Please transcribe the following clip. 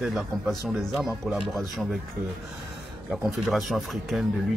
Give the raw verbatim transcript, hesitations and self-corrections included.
De la Compassion des âmes en collaboration avec euh, la Confédération africaine de lutte.